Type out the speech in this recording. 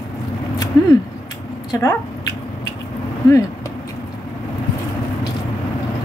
Sarap.